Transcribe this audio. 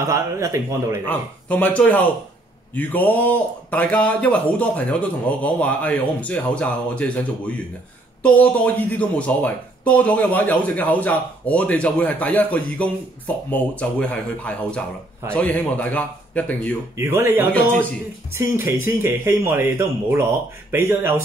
法，一定幫到你哋。啱，同埋最後，如果大家因為好多朋友都同我講話，哎，我唔需要口罩，我只係想做會員嘅，多多呢啲都冇所謂。多咗嘅話，有剩嘅口罩，我哋就會係第一個義工服務，就會係去派口罩啦。所以希望大家一定要如果你有多踴躍支持，千祈千祈希望你哋都唔好攞，俾咗有。